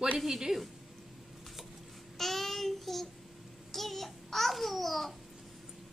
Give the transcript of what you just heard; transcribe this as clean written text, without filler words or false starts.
What did he do? And he gave you overall.